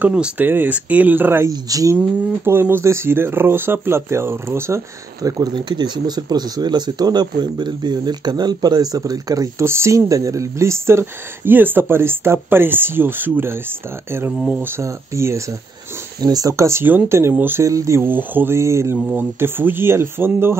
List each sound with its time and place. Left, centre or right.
0.0 s speech: centre
1.5 s speech: right
2.4 s speech: right
5.2 s speech: right
9.6 s speech: right
16.2 s speech: right
16.8 s speech: right
17.6 s speech: right
19.1 s speech: right